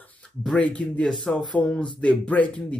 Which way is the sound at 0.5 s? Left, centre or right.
Left.